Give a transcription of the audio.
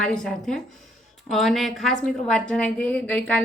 મારી સાથે. અને ખાસ મિત્રો, વાત જણાવી દઈએ, ગઈકાલે.